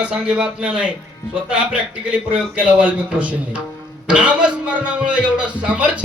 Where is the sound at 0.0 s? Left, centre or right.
Centre.